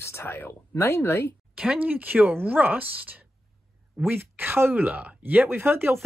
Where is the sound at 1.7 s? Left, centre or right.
Right.